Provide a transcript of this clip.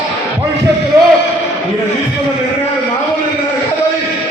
భవిష్యత్తులో ఈయన తీసుకున్న నిర్ణయాలు మామూలు నిర్ణయాలు కాదని.